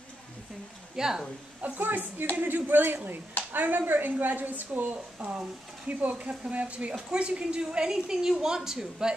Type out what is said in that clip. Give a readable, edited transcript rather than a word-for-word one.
You think? Yeah. Of course, you're going to do brilliantly. I remember in graduate school, people kept coming up to me, of course you can do anything you want to, but